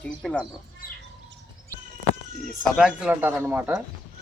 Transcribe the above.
King పిల్ అంటారు, ఈ సబాక్సిల్ అంటారు అనమాట.